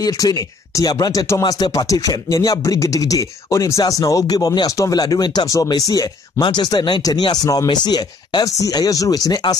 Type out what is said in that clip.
Training ti aberante Thomas Partey hwɛ nyani abere gidigidi. Onim sɛ Arsenal home game ɔmo ne Aston Villa de winter so ɔmɛsi yɛ Manchester United ne Arsenal ɔmɛsi yɛ FC ɛyɛ Zurich ne Arsenal.